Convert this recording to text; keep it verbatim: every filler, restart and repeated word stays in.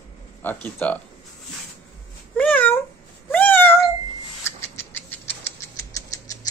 Akita.